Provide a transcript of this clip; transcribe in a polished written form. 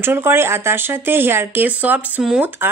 করে আর তার সাথে হেয়ারকে সফট, স্মুথ।